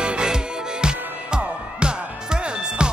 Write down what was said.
All my friends.